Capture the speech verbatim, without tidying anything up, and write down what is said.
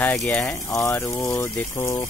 गया है। और वो देखो।